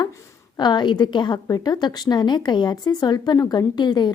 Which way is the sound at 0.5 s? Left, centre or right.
Left.